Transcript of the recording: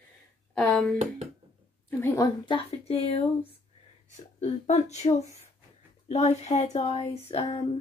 A pink one, daffodils, a bunch of live hair dyes.